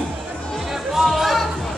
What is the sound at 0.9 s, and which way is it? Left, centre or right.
Music, centre.